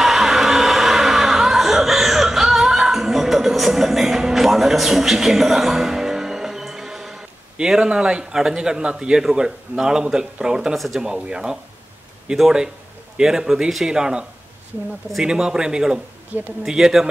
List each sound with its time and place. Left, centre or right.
0.0 s chuckle: centre
7.5 s speech: centre
15.2 s speech: centre
16.3 s speech: right
16.6 s speech: centre